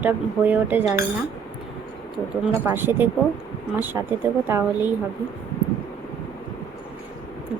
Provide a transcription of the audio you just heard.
হয়ে ওঠে জানি না। তো তোমরা পাশে থেকো, আমার সাথে থেকো, তাহলেই হবে।